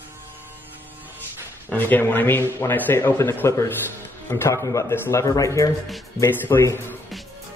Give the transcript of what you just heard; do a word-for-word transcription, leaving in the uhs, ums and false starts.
And again, when I mean, when I say open the clippers, I'm talking about this lever right here. Basically,